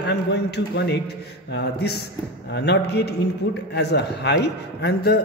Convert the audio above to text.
I'm going to connect this NOT gate input as a high and the